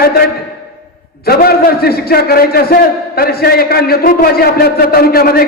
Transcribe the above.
काहीतरी जबरदस्ती शिक्षा करायची असेल तर अशा एका नेतृत्वाची आपल्या जत तालुक्यामध्ये.